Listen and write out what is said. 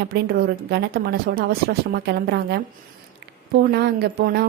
அப்படின்ற ஒரு கனத்த மனசோட அவசர அவசரமாக கிளம்புறாங்க. அங்கே போனால்.